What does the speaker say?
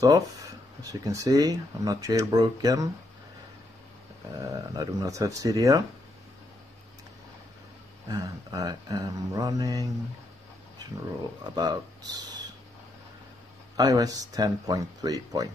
Off, as you can see, I'm not jailbroken, and I do not have Cydia. And I am running general about iOS 10.3.